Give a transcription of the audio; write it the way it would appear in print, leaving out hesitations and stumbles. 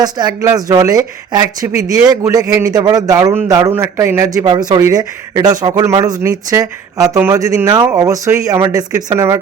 Just এক glass জলে এক ছিপি দিয়ে গুলে খেয়ে নিতে পারো, দারুণ দারুণ একটা এনার্জি পাবে শরীরে। এটা সকল মানুষ নিচ্ছে, আর তোমরা যদি নাও অবশ্যই আমার ডেসক্রিপশানে আমার।